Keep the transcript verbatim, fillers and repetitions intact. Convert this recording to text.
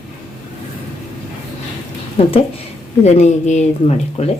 ಮತ್ತು ಇದನ್ನು ಹೀಗೆ ಇದು ಮಾಡಿಕೊಳ್ಳಿ.